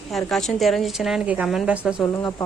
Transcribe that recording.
யாருக்காச்சும் தெரிஞ்சிச்சுன்னா எனக்கு கமெண்ட் பாக்ஸில் சொல்லுங்கப்பா.